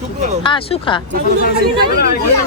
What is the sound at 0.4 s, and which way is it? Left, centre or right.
Speech, centre.